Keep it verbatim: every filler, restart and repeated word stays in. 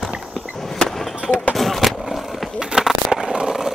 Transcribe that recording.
Oh.